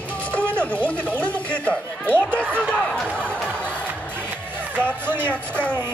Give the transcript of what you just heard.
机の上に置いてた俺の携帯落とすな。雑に扱うん。